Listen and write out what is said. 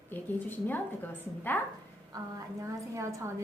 얘기해 주시면 될 것 같습니다. 안녕하세요. 저는